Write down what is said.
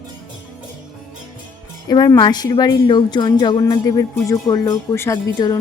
এবার মাসির বাড়ির লোকজন জগন্নাথ দেবের পুজো করলো, প্রসাদ বিতরণ।